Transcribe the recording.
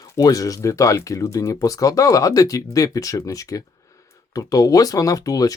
Ось же ж детальки людині поскладали, а де підшипнички? Тобто ось вона втулочка.